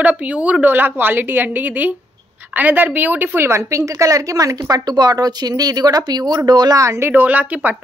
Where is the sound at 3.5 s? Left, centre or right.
Right.